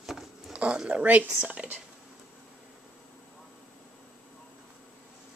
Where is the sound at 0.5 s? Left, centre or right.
Right.